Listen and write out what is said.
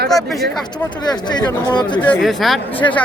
বেশি কাস্টমার চলে আসছে, এই জন্য মনে হচ্ছে যে শেষ হাট। শেষ।